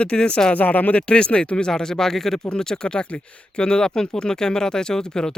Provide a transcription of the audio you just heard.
पद्धतीने झाडामध्ये ट्रेस नाही. तुम्ही झाडाच्या बागेकडे पूर्ण चक्कर टाकली किंवा आपण पूर्ण कॅमेरा आता याच्यावरती फिरवतो.